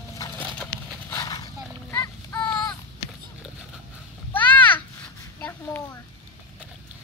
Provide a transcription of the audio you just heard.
Wow, được mùa.